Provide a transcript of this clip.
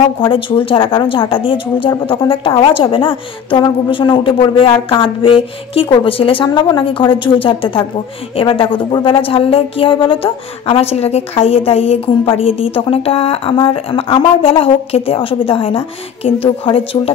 ঘরে ঝুল ঝাড়া, কারণ ঝাঁটা দিয়ে ঝুল ঝাড়বো তখন তো একটা আওয়াজ হবে না, তো আমার গুবলু সোনা উঠে পড়বে আর কাঁদবে। কি করবো, ছেলে সামলাবো নাকি ঘরের ঝুল ঝাড়তে থাকবো? এবার দেখো দুপুরবেলা ঝাড়লে কী হয় বলো তো, আমার ছেলেটাকে খাইয়ে দাইয়ে ঘুম পাড়িয়ে দিই, তখন একটা আমার বেলা হোক খেতে অসুবিধা হয় না, কিন্তু ঘরের ঝুলটা।